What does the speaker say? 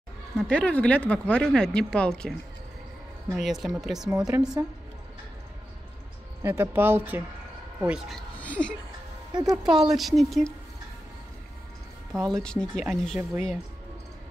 На первый взгляд в аквариуме одни палки. Но если мы присмотримся, это палки. Ой, это палочники. Палочники, они живые.